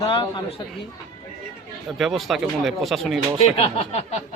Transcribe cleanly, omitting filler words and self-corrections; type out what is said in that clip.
ব্যবস্থা কেমন দেয়? প্রশাসনিক ব্যবস্থা কেমন আছে?